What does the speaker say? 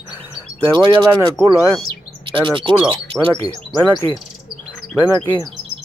Te voy a dar en el culo, ¿eh? En el culo. Ven aquí, ven aquí. Ven aquí.